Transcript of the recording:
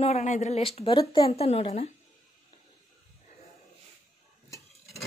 ನೋಡೋಣ ಇದರಲ್ಲಿ ಎಷ್ಟು ಬರುತ್ತೆ ಅಂತ ನೋಡೋಣ.